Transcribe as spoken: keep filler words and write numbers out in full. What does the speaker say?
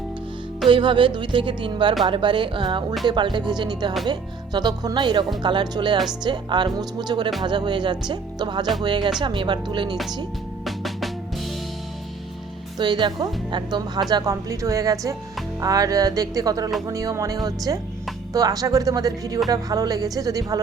তো এইভাবে দুই থেকে তিনবার বারে বারে উল্টে পাল্টে ভেজে নিতে হবে, যতক্ষণ না এরকম কালার চলে আসছে আর মুচমুচে করে ভাজা হয়ে যাচ্ছে। তো ভাজা হয়ে গেছে, আমি এবার তুলে নিচ্ছি। তো এই দেখো একদম ভাজা কমপ্লিট হয়ে গেছে, আর দেখতে কতটা লোভনীয় মনে হচ্ছে। তো আশা করি তোমাদের ভিডিওটা ভালো লেগেছে। যদি ভালো